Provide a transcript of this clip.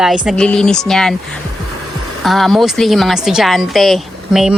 Guys, naglilinis niyan. Mostly yung mga estudyante. May